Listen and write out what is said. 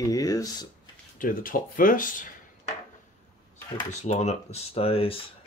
Is do the top first. So just line up the stays.